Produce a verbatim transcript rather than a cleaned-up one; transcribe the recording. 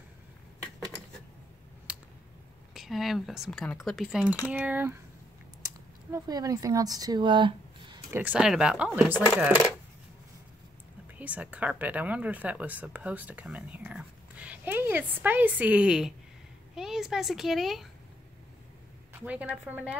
Okay, we've got some kind of clippy thing here. I don't know if we have anything else to uh, get excited about. Oh, there's like a, a piece of carpet. I wonder if that was supposed to come in here. Hey, it's Spicy. Hey, Spicy Kitty. Waking up from a nap.